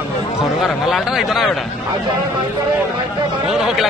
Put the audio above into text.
খরকার না, লালটা যাইতো না বেটা। ও দেখো কিলা।